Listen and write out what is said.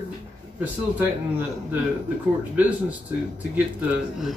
Facilitating the court's business to get the